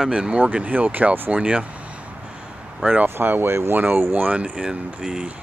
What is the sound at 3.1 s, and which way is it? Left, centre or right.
Speech, right.